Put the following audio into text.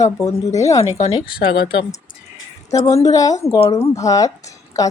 সব বন্ধুদের অনেক অনেক স্বাগতম। তা বন্ধুরা, গরম ভাত।